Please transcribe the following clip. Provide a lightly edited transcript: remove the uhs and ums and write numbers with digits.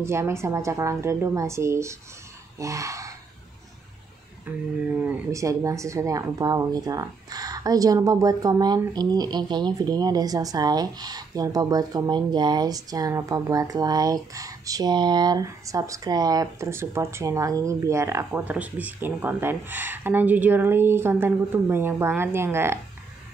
Jamek sama cakalang gredo masih ya bisa dibilang sesuatu yang upau gitu loh. Oke, jangan lupa buat komen. Ini kayaknya videonya udah selesai. Jangan lupa buat komen guys. Jangan lupa buat like, share, subscribe, terus support channel ini biar aku terus bikin konten. Karena jujur li, kontenku tuh banyak banget yang nggak.